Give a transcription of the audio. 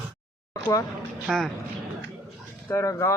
तर गावात.